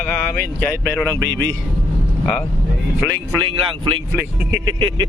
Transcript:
Ang amin, kahit meron ng baby. Ha? Fling fling lang, fling fling.